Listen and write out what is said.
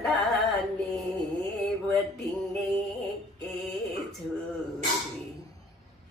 Nani wedine ke juri.